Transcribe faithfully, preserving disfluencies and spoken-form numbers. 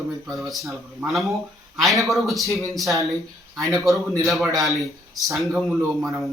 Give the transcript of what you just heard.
తొమ్మిది పది వచనాల ప్రకారం మనము ఆయన కొరకు జీవించాలి, ఆయన కొరకు నిలబడాలి. సంఘములో మనము.